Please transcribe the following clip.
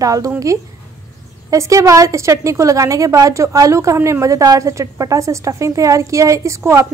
डाल दूँगी। इसके बाद इस चटनी को लगाने के बाद जो आलू का हमने मज़ेदार से चटपटा से स्टफिंग तैयार किया है, इसको आपने।